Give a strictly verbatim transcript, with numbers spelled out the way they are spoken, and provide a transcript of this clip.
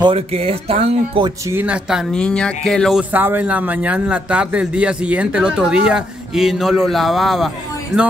Porque es tan cochina esta niña que lo usaba en la mañana, en la tarde, el día siguiente, el otro día, y no lo lavaba. No.